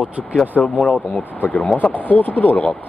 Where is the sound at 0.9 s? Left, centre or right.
Left.